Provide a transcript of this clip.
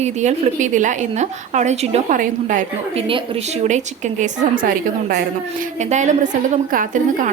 രീതിയിൽ ഫ്ലിപ്പ് ചെയ്തില്ല എന്ന് അവിടെ ജിൻഡോ പറയുന്നുണ്ടായിരുന്നു. പിന്നെ ഋഷിയുടെ ചിക്കൻ കേസ് സംസാരിക്കുന്നുണ്ടായിരുന്നു. എന്തായാലും റിസൾട്ട് നമുക്ക് കാത്തിരുന്ന് കാണാം.